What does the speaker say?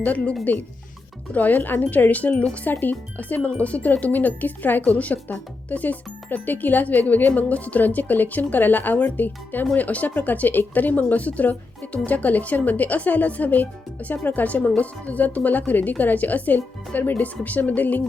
Look देईल. Royal आणि traditional लुकसाठी असे मंगळसूत्र तुम्ही नक्कीच ट्राय करू शकता. तसेच प्रत्येकीलाच वेगवेगळे मंगळसूत्रांचे कलेक्शन करायला आवडते, त्यामुळे अशा प्रकारचे एकतरी मंगळसूत्र हे तुमच्या कलेक्शनमध्ये असायलाच हवे. अशा प्रकारचे मंगळसूत्र जर तुम्हाला खरेदी करायचे असेल तर मी डिस्क्रिप्शनमध्ये लिंक.